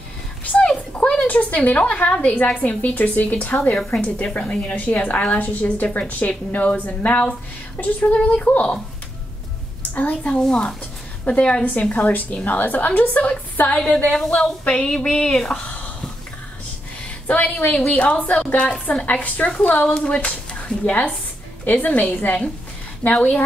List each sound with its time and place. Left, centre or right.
0.7 s a sound: left
2.2 s a woman's voice: left
9.9 s a woman's voice: left
13.7 s speech: centre
15.6 s a sound: left
17.3 s a woman's voice: left
19.9 s speech: centre
21.6 s a woman's voice: left